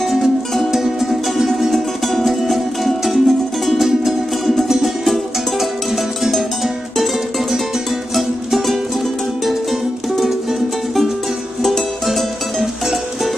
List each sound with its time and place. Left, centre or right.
0.1 s music: centre
1.7 s music: centre
8.1 s music: centre
11.6 s music: centre